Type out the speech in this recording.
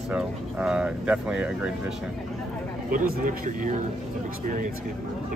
So definitely a great addition. What does the extra year of experience give you?